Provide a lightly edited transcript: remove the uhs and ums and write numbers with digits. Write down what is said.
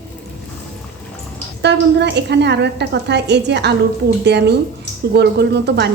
তবে বন্ধুরা, এখানে আরও একটা কথা, এই যে আলুর পুর দিয়ে আমি গোল গোল মতো বানিয়ে।